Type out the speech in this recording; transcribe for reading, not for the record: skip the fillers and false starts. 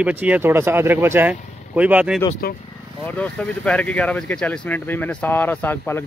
बची है, थोड़ा सा अदरक बचा है, कोई बात नहीं दोस्तों। और दोस्तों अभी दोपहर के 11:40 पे मैंने सारा साग पालक।